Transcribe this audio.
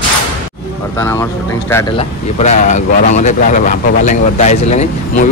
ବର୍ତ୍ତମାନ ଆମର shooting start ହେଲା। ଇଏ ପୁରା ଗରମରେ ପୁରା ବାମ୍ଫ ବାହାରିଲାଣି, ଓଦା ହେଇସାରିଲାଣି। ମୁଁ ବି।